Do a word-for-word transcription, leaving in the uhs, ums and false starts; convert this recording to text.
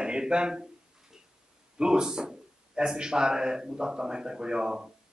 Hétben, plusz ezt is már mutattam nektek, hogy a